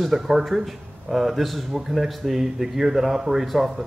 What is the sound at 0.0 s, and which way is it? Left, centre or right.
Speech, centre.